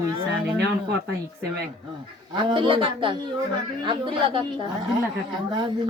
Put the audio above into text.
জানি নেমন কথা হিকছে ম্যাক। আব্দুল্লাহ কাকা, আব্দুল্লাহ কাকা। আব্দুল্লাহ কাকা।